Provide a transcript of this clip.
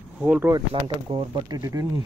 Whole row it planted guar, but it didn't.